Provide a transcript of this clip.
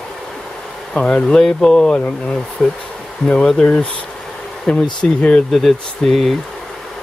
Our label, I don't know if it's no others. And we see here that it's the